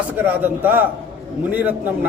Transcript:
ಶಾಸಕರಾದಂಥ Munirathnam.